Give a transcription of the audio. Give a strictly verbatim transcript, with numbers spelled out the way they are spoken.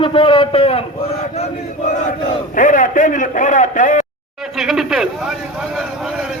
போராட்டம், போராட்டம், இது போராட்டம். கண்டித்து.